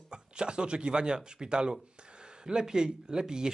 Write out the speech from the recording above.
Czas oczekiwania w szpitalu. Lepiej jeść.